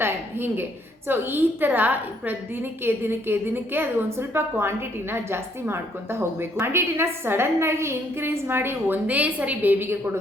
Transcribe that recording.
Time ಹೀಗೆ. So ಈ ಥರ ದಿನಕ್ಕೆ ದಿನಕ್ಕೆ ದಿನಕ್ಕೆ ಅದು ಒಂದು ಸ್ವಲ್ಪ ಕ್ವಾಂಟಿಟಿನ ಜಾಸ್ತಿ ಮಾಡ್ಕೊತ ಹೋಗಬೇಕು. ಕ್ವಾಂಟಿಟಿನ ಸಡನ್ನಾಗಿ ಇನ್ಕ್ರೀಸ್ ಮಾಡಿ ಒಂದೇ ಸರಿ ಬೇಬಿಗೆ ಕೊಡೋದು.